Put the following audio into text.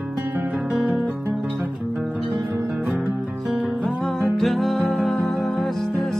Why does the